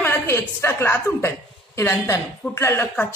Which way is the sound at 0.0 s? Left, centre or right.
Left.